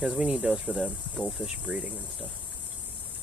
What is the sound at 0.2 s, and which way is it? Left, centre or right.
Speech, right.